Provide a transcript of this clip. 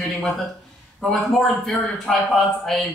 Shooting with it. But with more inferior tripods, I